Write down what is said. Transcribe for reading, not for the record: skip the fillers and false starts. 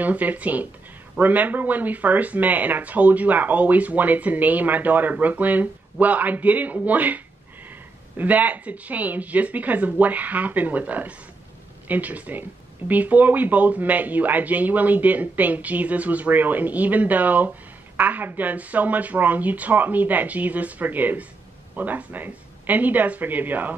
June 15th. Remember when we first met and I told you I always wanted to name my daughter Brooklyn? Well, I didn't want that to change just because of what happened with us. Interesting. Before we both met you, I genuinely didn't think Jesus was real. And even though I have done so much wrong, you taught me that Jesus forgives. Well, that's nice. And he does forgive y'all.